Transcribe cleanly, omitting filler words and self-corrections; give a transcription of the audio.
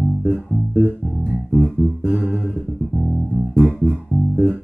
(no speech)